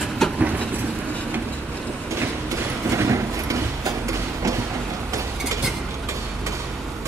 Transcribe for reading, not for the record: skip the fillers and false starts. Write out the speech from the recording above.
(no speech)